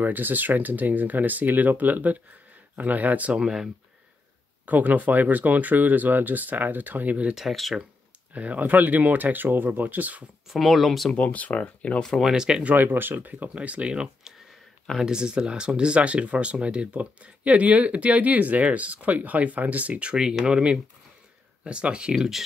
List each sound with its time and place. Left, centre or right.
0.0 s speech: right
3.3 s speech: centre
4.6 s speech: right
7.3 s speech: centre
8.3 s speech: right
10.5 s speech: centre
11.1 s speech: left
12.2 s speech: centre
12.7 s speech: right